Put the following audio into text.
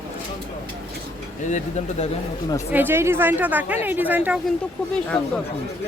এই যে ডিজাইনটা দেখেন, নতুন আসছে। এই যে এই ডিজাইনটা দেখেন, এই ডিজাইনটাও কিন্তু খুবই সুন্দর।